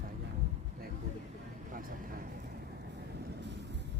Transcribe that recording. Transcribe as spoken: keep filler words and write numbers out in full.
สายยาวแต่คุณความศรัทธา